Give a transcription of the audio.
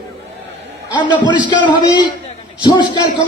আমরা পরিষ্কারভাবেই সংস্কার।